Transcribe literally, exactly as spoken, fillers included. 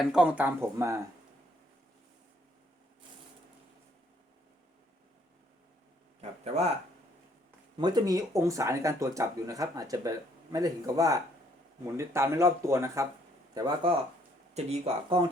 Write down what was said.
นกล้องตามผมมา ครับแต่ว่า มันจะมีองศาในการตรวจจับอยู่นะครับ อาจจะไม่ได้ถึงกับว่า หมุนตามไม่รอบตัวนะครับ แต่ว่าก็จะดีกว่ากล้อง